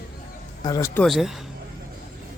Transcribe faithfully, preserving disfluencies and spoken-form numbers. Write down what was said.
આ રસ્તો છે.